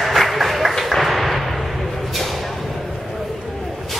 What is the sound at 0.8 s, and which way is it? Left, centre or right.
Arrow, centre.